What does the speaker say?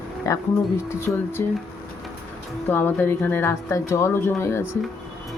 এখনও বৃষ্টি চলছে। তো আমাদের এখানে রাস্তায় জলও জমে গেছে।